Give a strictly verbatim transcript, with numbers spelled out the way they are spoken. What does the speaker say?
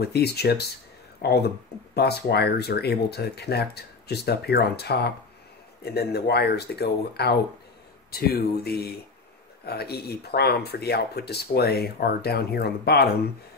With these chips, all the bus wires are able to connect just up here on top, and then the wires that go out to the uh, E E PROM for the output display are down here on the bottom.